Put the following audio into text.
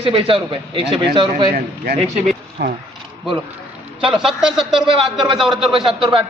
142 रुपये, 142 रुपये, 100. हाँ. बोलो, चलो, 70, 70 रुपये, 72 रुपये, 74 रुपये, 76 रुपये.